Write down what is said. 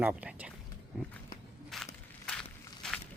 보다, 이제. 응?